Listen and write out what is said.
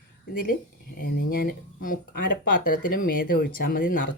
ഇതിൽ ഞാൻ അരപ്പാത്രത്തിലും മേതെ ഒഴിച്ചാൽ മതി.